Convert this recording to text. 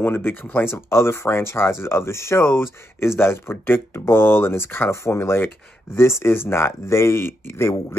One of the big complaints of other franchises, other shows, is that it's predictable and it's kind of formulaic. This is not. They